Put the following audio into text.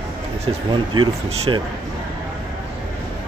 This is one beautiful ship.